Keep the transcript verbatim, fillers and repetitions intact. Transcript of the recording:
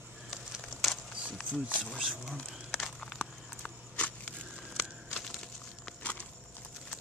It's a food source for them.